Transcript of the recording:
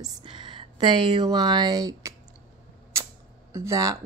They like that.